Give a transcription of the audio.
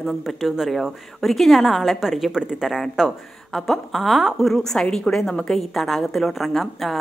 പറ്റുമെന്നറിയാമോ? ഒരിക്കൽ ഞാൻ ആളെ പരിചയപ്പെടുത്തി തരാം കേട്ടോ. അപ്പം ആ ഒരു സൈഡിൽ കൂടെ നമുക്ക് ഈ തടാകത്തിലോട്ടിറങ്ങാം.